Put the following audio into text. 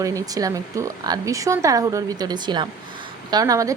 করে নিচ্ছিলাম একটু, আর ভীষণ তাড়াহুড়োর ভিতরে ছিলাম, কারণ আমাদের।